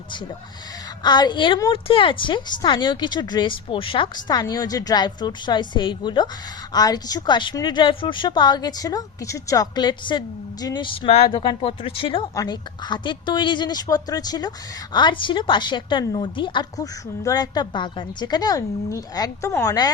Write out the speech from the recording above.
ছিল। আর এর মধ্যে আছে স্থানীয় কিছু ড্রেস পোশাক, স্থানীয় যে ড্রাই ফ্রুটস হয় সেইগুলো, আর কিছু কাশ্মীরি ড্রাই ফ্রুটসও পাওয়া গেছিলো, কিছু চকলেটসের জিনিস বা দোকানপত্র ছিল, অনেক হাতের তৈরি জিনিসপত্র ছিল, আর ছিল পাশে একটা নদী আর খুব সুন্দর একটা বাগান, যেখানে একদম অনায়াসে।